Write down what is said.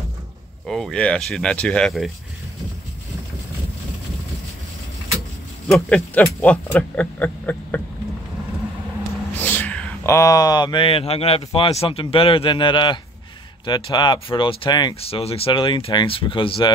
Oh yeah, she's not too happy. Look at the water. Oh man, I'm gonna have to find something better than that top for those tanks, those acetylene tanks, because